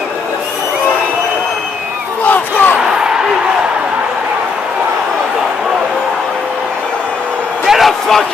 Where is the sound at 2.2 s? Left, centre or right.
Left.